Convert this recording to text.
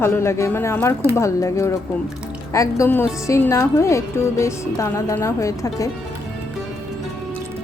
ভালো লাগে, মানে আমার খুব ভালো লাগে ওরকম একদম মসৃণ না হয়ে একটু বেশ দানা দানা হয়ে থাকে।